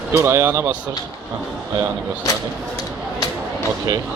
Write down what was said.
Dur, ayağına bastır. Heh, ayağını gösterdik. Okey.